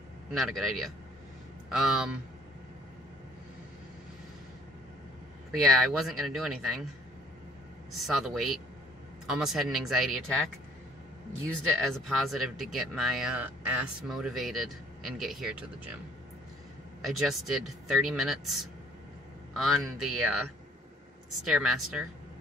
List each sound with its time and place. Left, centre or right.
0.3 s speech: centre
5.6 s speech: centre
7.9 s speech: centre
11.8 s speech: centre
17.0 s speech: centre
19.5 s speech: centre
21.5 s speech: centre